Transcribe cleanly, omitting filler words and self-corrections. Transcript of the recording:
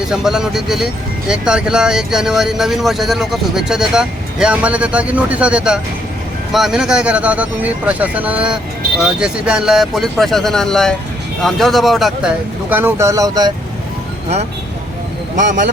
डिसेंबरला नोटीस दिली. 1 तारखेला, 1 जानेवारी, नवीन वर्षाच्या लोक शुभेच्छा देता, हे आम्हाला देता की नोटिसा देता? मग आम्ही ना काय करायचं आता? तुम्ही प्रशासनानं JCB आणलाय, पोलीस प्रशासन आणलाय, आमच्यावर दबाव टाकताय, दुकानं उठायला लावताय. हां, मग आम्हाला.